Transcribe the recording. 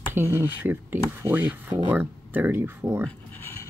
15, 50, 44, 34.